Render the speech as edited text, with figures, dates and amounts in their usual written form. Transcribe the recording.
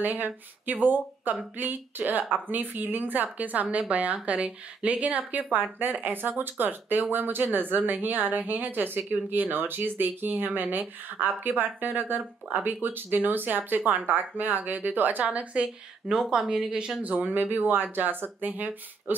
हैं कि वो कंप्लीट अपनी फीलिंग्स आपके सामने बयां करें, लेकिन आपके पार्टनर ऐसा कुछ करते हुए मुझे नज़र नहीं आ रहे हैं, जैसे कि उनकी एनर्जीज देखी हैं मैंने। आपके पार्टनर अगर अभी कुछ दिनों से आपसे कांटेक्ट में आ गए थे तो अचानक से no communication zone में भी वो आज जा सकते हैं।